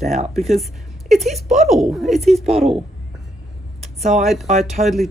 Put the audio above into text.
Out because it's his bottle. It's his bottle. So I totally,